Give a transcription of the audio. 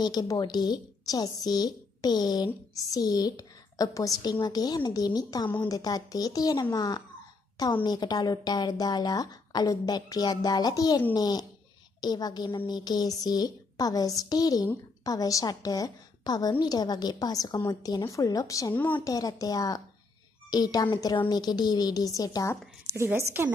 මේකේ body, chassis, paint, seat, අප්හෝල්ස්ටරින් වගේ හැමදේම ඉතාම හොඳ තත්ත්වයේ තියෙනවා. තව මේකට අලුත් ටයර් දාලා අලුත් බැටරියක් දාලා තියෙන්නේ. ඒ වගේම මේකේ AC, power steering, power shutter, power mirror වගේ පහසුකමුත් තියෙන full option motor රථයක්. ඊට අමතරව මේකේ DVD setup, reverse camera.